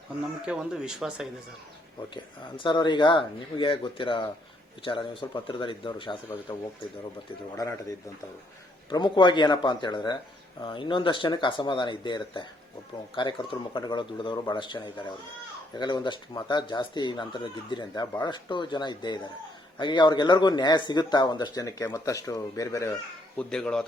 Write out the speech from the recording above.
ಒಂದು ನಂಬಿಕೆ, ಒಂದು ವಿಶ್ವಾಸ ಇದೆ ಸರ್. ಓಕೆ ಅನ್ಸರ್ ಅವ್ರೀಗ ನಿಮಗೆ ಗೊತ್ತಿರೋ ವಿಚಾರ, ನೀವು ಸ್ವಲ್ಪ ಹತ್ತಿರದಲ್ಲಿ ಇದ್ದವರು, ಶಾಸಕರ ಜೊತೆ ಹೋಗ್ತಿದ್ದವರು, ಬರ್ತಿದ್ದರು, ಒಡನಾಟದ ಇದ್ದಂಥವ್ರು. ಪ್ರಮುಖವಾಗಿ ಏನಪ್ಪ ಅಂತ ಹೇಳಿದ್ರೆ, ಇನ್ನೊಂದಷ್ಟು ಜನಕ್ಕೆ ಅಸಮಾಧಾನ ಇದ್ದೇ ಇರುತ್ತೆ. ಒಬ್ಬ ಕಾರ್ಯಕರ್ತರು, ಮುಖಂಡಗಳು, ದುಡಿದವರು ಭಾಳಷ್ಟು ಜನ ಇದ್ದಾರೆ. ಅವ್ರಿಗೆ ಈಗಾಗಲೇ ಒಂದಷ್ಟು ಮತ ಜಾಸ್ತಿ ನಂತರದ ಗೆದ್ದಿರಿಂದ ಭಾಳಷ್ಟು ಜನ ಇದ್ದೇ ಇದ್ದಾರೆ. ಹಾಗಾಗಿ ಅವ್ರಿಗೆಲ್ಲರಿಗೂ ನ್ಯಾಯ ಸಿಗುತ್ತಾ? ಒಂದಷ್ಟು ಜನಕ್ಕೆ ಮತ್ತಷ್ಟು ಬೇರೆ ಬೇರೆ ಹುದ್ದೆಗಳು.